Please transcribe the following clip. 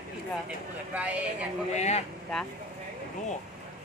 เหรอ เปิดไว้ยัง จ้ะ ลูก